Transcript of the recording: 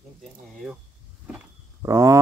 Pronto.